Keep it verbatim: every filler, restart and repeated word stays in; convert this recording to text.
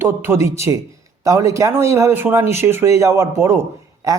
তথ্য দিচ্ছে। তাহলে কেন এইভাবে শুনানি শেষ হয়ে যাওয়ার পরও?